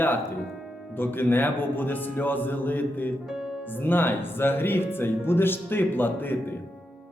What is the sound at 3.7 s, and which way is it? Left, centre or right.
Speech, left.